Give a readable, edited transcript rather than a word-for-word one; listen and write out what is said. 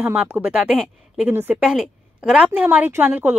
हम आपको बताते हैं, लेकिन उससे पहले अगर आपने हमारे चैनल को